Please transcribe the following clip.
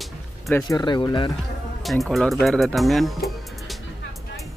Precio regular, en color verde también.